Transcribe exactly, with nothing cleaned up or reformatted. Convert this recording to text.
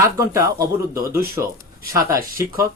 সাত ঘন্টা অবরুদ্ধ দুইশো সাতাশ শিক্ষক।